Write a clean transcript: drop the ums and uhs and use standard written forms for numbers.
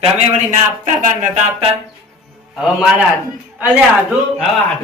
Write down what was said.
તમે વળી ના આપતા હતા, નતા આપતા. હવે મારા અલે આધુ. હવે.